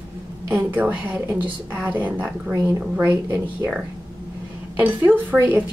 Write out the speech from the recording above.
And go ahead and just add in that green right in here. And feel free, if